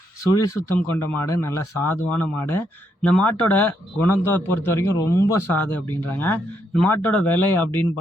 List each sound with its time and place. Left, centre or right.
0.3 s speech: centre